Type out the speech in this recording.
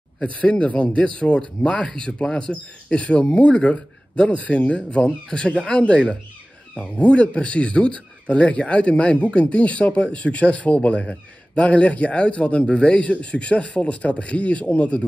Het vinden van dit soort magische plaatsen is veel moeilijker dan het vinden van geschikte aandelen. Nou, hoe je dat precies doet, dat leg je uit in mijn boek in 10 stappen succesvol beleggen. Daarin leg je uit wat een bewezen succesvolle strategie is om dat te doen.